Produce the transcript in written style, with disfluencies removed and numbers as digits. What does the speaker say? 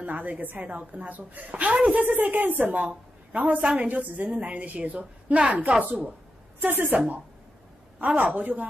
拿着一个菜刀跟他说：“啊，你这是在干什么？”然后商人就指着那男人的鞋子说：“那你告诉我，这是什么？”然后老婆就跟他。